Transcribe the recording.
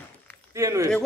Τι εννοείς;